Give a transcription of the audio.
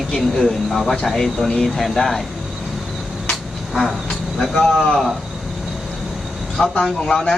กลิ่นอื่นเราก็ใช้ตัวนี้แทนได้ แล้วก็ ข้าวตังของเรานะ